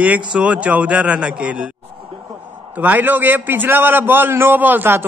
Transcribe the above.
114 run अकेले। तो भाई लोग ये पिछला वाला ball no ball था, तो।